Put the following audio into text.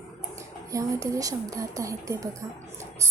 यामध्ये जे शब्दार्थ आहेत ते बघा.